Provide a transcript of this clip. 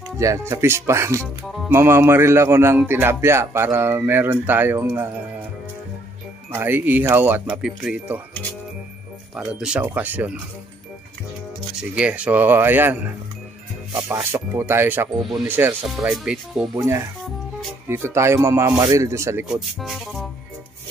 Diyan, sa fish pond. Mamamaril ako ng tilapia para meron tayong maiihaw at mapiprito para doon sa okasyon. Sige, so ayan. Papasok po tayo sa kubo ni sir, sa private kubo niya. Dito tayo mamamaril doon sa likod.